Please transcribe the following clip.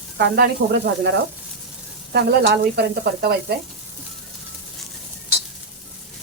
कांदा आणि खोबरंच भाजणार आहोत. चांगलं लाल होईपर्यंत परतवायचं आहे.